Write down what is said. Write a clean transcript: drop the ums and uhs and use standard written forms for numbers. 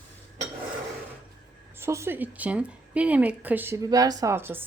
Sosu için 1 yemek kaşığı biber salçası,